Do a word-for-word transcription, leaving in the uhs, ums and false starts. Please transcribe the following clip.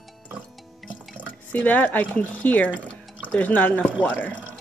See that? I can hear there's not enough water.